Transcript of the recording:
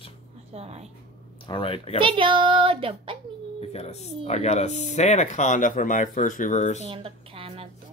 So am I. All right, I got the bunny. I got a Sandaconda for my first reverse. Sandaconda.